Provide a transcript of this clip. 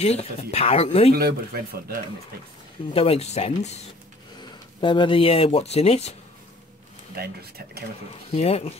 Apparently. Blue, but it's red for dirt, and it stinks. Don't make sense. Remember the what's in it? Dangerous chemicals. Yeah.